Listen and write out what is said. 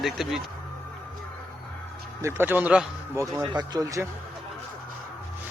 দেখতে পাচ্ছ বন্ধুরা, বক্স বাঁধার কাজ চলছে।